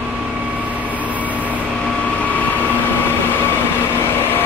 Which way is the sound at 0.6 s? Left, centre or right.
Right.